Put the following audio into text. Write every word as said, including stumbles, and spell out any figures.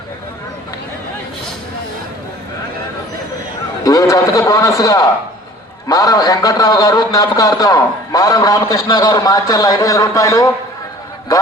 ఈ జతకి బోనస్ గా మారం వెంకట్రావు గారు జ్ఞాపకార్థం మారం రామకృష్ణ గారు మాచర్ల ఐదు వేల రూపాయలు.